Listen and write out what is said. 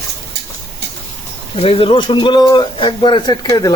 এই যে রসুনগুলো একবারে চেটকে দিলাম।